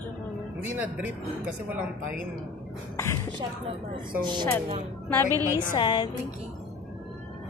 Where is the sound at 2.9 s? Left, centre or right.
Centre.